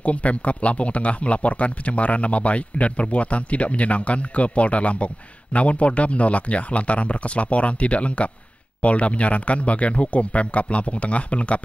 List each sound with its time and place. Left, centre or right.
0.0 s speech: left